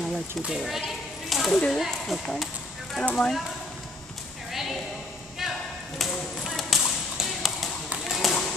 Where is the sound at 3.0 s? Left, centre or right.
Left.